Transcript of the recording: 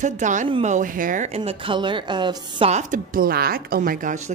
Don mohair in the color of soft black. Oh my gosh, look.